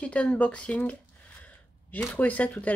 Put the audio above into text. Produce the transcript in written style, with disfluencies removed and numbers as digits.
Petit unboxing. J'ai trouvé ça tout à